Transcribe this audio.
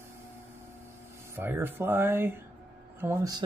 Firefly, I want to say.